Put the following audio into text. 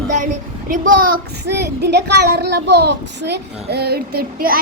എന്താണ് ഒരു ബോക്സ്, ഇതിന്റെ കളറുള്ള ബോക്സ് എടുത്തിട്ട്.